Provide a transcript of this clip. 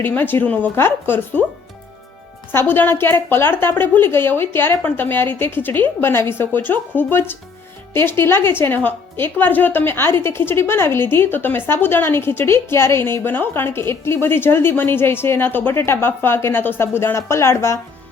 ખીચડીમાં જીરુંનો વઘાર કરશું. સાબુદાણા ક્યારેક પલાળતા આપણે ભૂલી ગયા હોય ત્યારે પણ તમે આ રીતે ખીચડી બનાવી શકો છો. ખૂબ જ ટેસ્ટી લાગે છે. અને એકવાર જો તમે આ રીતે ખીચડી બનાવી લીધી તો તમે સાબુદાણાની ખીચડી ક્યારેય નહીં બનાવો, કારણ કે એટલી બધી જલ્દી બની જાય છે. ના તો બટેટા બાફવા કે ના તો સાબુદાણા પલાળવા.